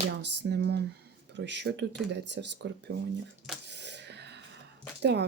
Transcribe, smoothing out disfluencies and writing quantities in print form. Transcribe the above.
Пояснимо, про що тут йдеться в скорпіонів. Так.